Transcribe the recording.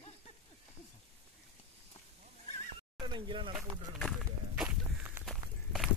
இங்கெல்லாம் நடக்க விட்டுருக்கணும்.